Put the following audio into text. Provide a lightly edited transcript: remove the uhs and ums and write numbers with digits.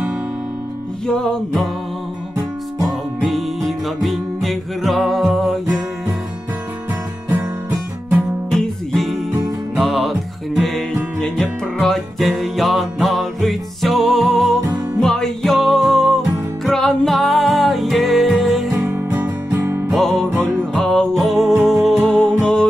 Яна успамінамі не грае, і з іх натхнення не прадзе, яна жыццё маё кранае, бо роль галоўную.